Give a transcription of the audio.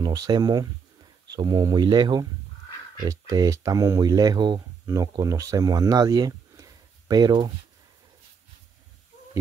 Conocemos, somos muy lejos, estamos muy lejos, no conocemos a nadie, pero.